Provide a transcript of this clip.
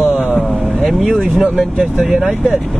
MU is not Manchester United.